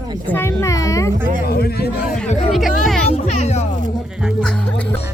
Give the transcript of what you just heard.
ใช่ไหม นี่ก็แข่ง